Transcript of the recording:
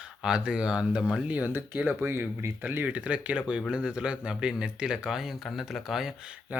அது அந்த மல்லி வந்து கீழே போய் இப்படி தள்ளி விட்டதில் கீழே போய் விழுந்ததில் அப்படியே நெத்தியில் காயம், கன்னத்தில் காயம்.